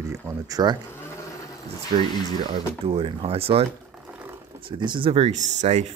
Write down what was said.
On a track, because it's very easy to overdo it in Highside. So this is a very safe